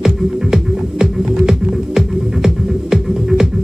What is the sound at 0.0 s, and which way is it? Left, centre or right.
Music, right.